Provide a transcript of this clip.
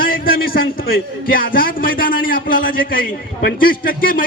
एकदा मी सांगतोय की आझाद मैदानाने आपल्याला जे काही 25%